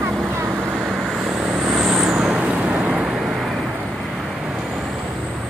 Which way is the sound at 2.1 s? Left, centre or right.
Right.